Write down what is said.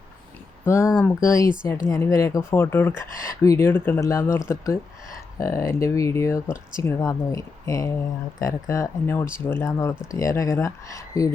ഇപ്പോൾ നമുക്ക് ഈസിയായിട്ട് ഞാൻ ഇവരെയൊക്കെ ഫോട്ടോ എടുക്കാം, വീഡിയോ എടുക്കണ്ടല്ലോ എന്ന് ഓർത്തിട്ട് എന്റെ വീഡിയോ കുറച്ചിങ്ങനെ താന്നു പോയി. ആൾക്കാരൊക്കെ എന്നെ ഓടിച്ചിടുമല്ലോ എന്ന് ഓർത്തിട്ട് ഞാനങ്ങനെ വീഡിയോ.